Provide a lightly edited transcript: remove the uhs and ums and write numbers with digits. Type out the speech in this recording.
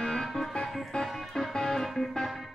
(no speech)